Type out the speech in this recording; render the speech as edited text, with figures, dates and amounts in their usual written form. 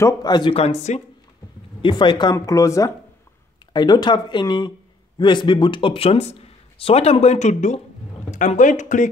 Top, as you can see. If I come closer, I don't have any USB boot options. So what I'm going to do, I'm going to click